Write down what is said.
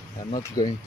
I'm not going.